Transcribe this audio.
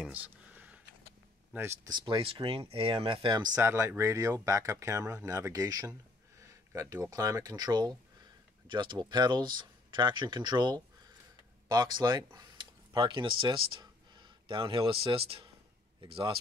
Nice display screen, AM, FM, satellite radio, backup camera, navigation. Got dual climate control, adjustable pedals, traction control, box light, parking assist, downhill assist, exhaust.